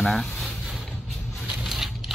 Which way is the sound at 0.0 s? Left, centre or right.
Centre.